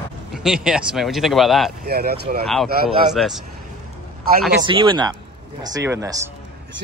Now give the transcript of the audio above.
Yes, mate. What do you think about that? Yeah, that's what I... How cool is this? I can see you in that. I see you in this.